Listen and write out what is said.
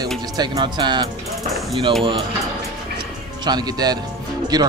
We just taking our time, you know, trying to get our